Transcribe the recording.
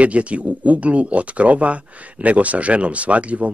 Sjedjeti u uglu od krova, nego sa ženom svadljivom.